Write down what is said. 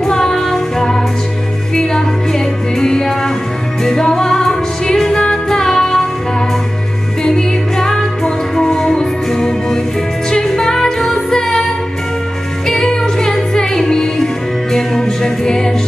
Płakać w chwilach, kiedy ja bywałam silna taka. Gdy mi brakło tchu, spróbuj wstrzymać łzę i już więcej mi nie mów, że wiesz.